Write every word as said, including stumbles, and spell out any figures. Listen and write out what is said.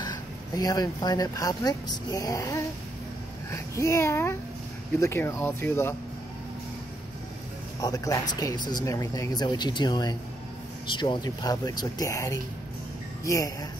Are you having fun at Publix? Yeah. Yeah. You're looking all through the all the glass cases and everything. Is that what you're doing? Strolling through Publix with Daddy? Yeah.